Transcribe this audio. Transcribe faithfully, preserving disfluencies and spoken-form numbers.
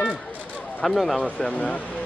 한 명 남았어요, 한 명.